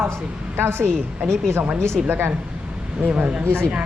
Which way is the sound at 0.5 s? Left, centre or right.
Right.